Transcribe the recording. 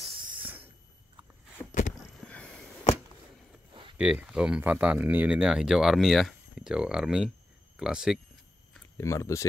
Oke, Om Fatan, ini unitnya hijau army ya, hijau army klasik 500 cc.